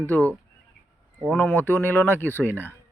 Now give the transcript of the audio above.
কিন্তু অনুমতিও নিল না, কিছুই না।